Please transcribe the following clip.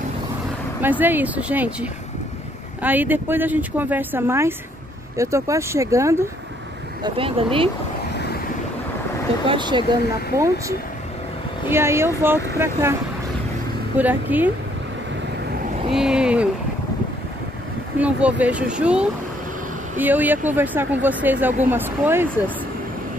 Mas é isso, gente. Aí depois a gente conversa mais. Eu tô quase chegando. Tá vendo ali? Tô quase chegando na ponte. E aí eu volto pra cá. Por aqui. E não vou ver Juju. E eu ia conversar com vocês algumas coisas.